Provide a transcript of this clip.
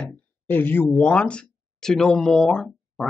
If you want to know more,